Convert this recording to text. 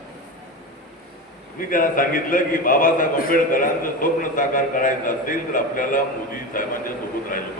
मी त्यांना सांगितलं की बाबासाहेब आंबेडकरांचं स्वप्न साकार करायचं असेल तर आपल्याला मोदी साहेबांच्या सोबत राहिलं.